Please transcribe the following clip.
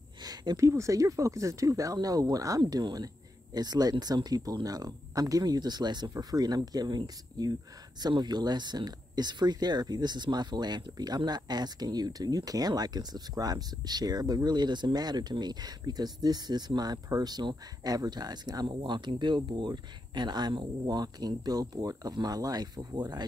And people say, you're focusing too, Val. No, what I'm doing is letting some people know. I'm giving you this lesson for free, and I'm giving you some of your lesson. It's free therapy. This is my philanthropy. I'm not asking you to. You can like and subscribe, share, but really it doesn't matter to me because this is my personal advertising. I'm a walking billboard, and I'm a walking billboard of my life, of what I